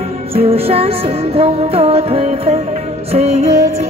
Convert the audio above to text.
就算心痛多颓废，岁月。